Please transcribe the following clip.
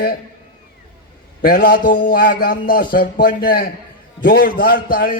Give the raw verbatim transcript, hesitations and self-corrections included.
પહેલા તો હું આ ગામના સરપંચને જોરદાર તાળી.